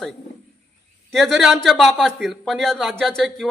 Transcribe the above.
ते जरी आमचे बाप असतील, पण या राज्याचे किंवा